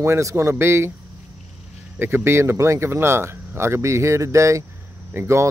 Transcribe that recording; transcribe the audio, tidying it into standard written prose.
When it's going to be. It could be in the blink of an eye. I could be here today and gone.